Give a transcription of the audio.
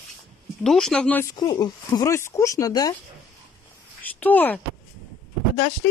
Душно, врозь скучно, да? Что? Подошли.